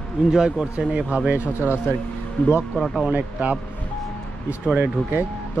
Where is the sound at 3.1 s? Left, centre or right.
Right.